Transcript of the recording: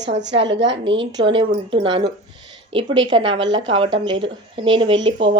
సంవత్సరాలుగా నీ ఇంట్లోనే ఉంటున్నాను. ఇప్పుడు ఇక నా వల్ల కావటం లేదు. నేను వెళ్ళిపోవాలి.